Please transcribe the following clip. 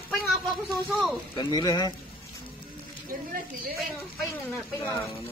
Ping apa aku susu? Ben milih eh. Ping ping ping.